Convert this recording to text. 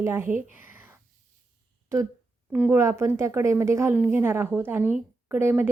आहे. तो गूळ आपण त्या कढईमध्ये घालून घेणार आहोत आणि कढईमध्ये.